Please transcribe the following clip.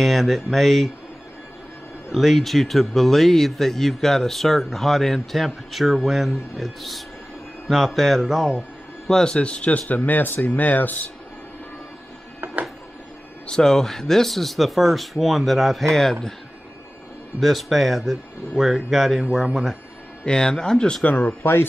And it may lead you to believe that you've got a certain Hotend temperature when it's not that at all. Plus, it's just a messy mess. So this is the first one that I've had this bad, that where it got in where I'm gonna, and I'm just gonna replace